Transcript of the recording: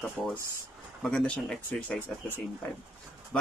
Tapos, maganda siyang exercise at the same time.